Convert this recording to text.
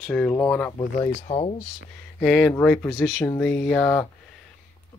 to line up with these holes and reposition the